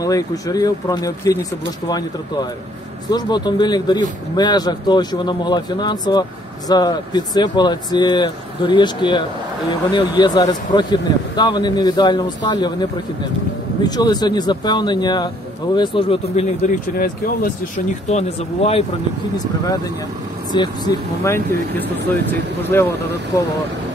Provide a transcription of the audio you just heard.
Малий Кучурів про необхідність облаштування тротуарів. Служба автомобільних доріг в межах того, що вона могла фінансово, підсипала ці доріжки, і вони є зараз прохідними. Да, вони не в ідеальному стані, вони прохідними. Ми чули сьогодні запевнення голови служби автомобільних доріг Чернівецької області, що ніхто не забуває про необхідність приведення цих всіх моментів, які стосуються можливого додаткового.